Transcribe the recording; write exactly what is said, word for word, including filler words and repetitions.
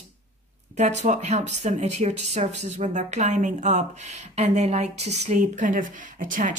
That's what helps them adhere to surfaces when they're climbing up, and they like to sleep kind of attached.